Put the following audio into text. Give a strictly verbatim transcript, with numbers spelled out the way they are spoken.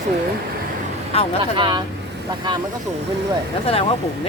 สูง อ้าวงั้น ราคา แสดง ราคามันก็สูงขึ้นด้วย งั้นแสดงว่าผม